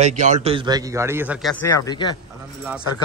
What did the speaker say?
भाई की ऑल्टो इस भाई की गाड़ी है। सर कैसे हैं आप? ठीक है सर।